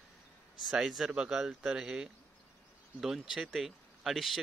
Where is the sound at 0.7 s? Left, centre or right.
Centre.